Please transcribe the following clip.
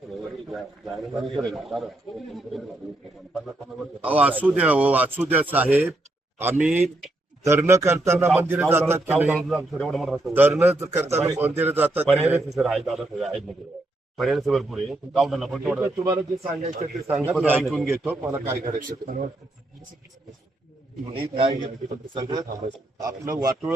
अहो, असू द्या हो, असू द्या साहेब. आम्ही धरणं करताना मंदिरं जातात की नाही? एवढा मोठा रस्ता. धरणं करताना मंदिरं जातात की नाही? पर्याय रस्ते सर आहेत दादा, सगळे आहेत म्हणजे पर्याय रस्ते भरपूर आहे, पण गावठाणा पण तेवढा. ठीक आहे, तुम्हाला जे सांगायचं ते सांगा, मी ऐकून घेतो. मला काय करायचं ते. मी काय सगळं आपलं वाटोळ.